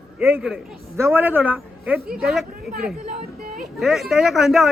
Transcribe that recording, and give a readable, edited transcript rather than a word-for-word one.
ये इकडे जवळ आहे थोडा. हे त्याच्या इकडे, हे त्याच्या खांद्या.